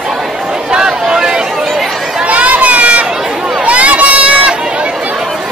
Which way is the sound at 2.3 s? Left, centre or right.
Right.